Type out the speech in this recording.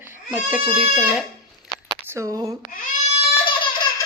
ಮತ್ತೆ ಕುಡಿತಾಳೆ. ಸೊ.